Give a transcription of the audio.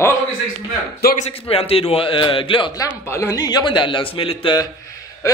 Dagens experiment. Dagens experiment är då glödlampa, den här nya modellen som är lite.